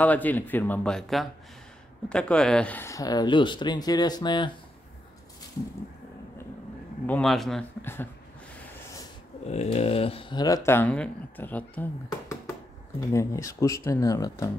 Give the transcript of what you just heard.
Холодильник фирмы Бека. Вот такое люстра интересная, бумажная. Ротанг. Это ротанг? Или искусственный ротанг?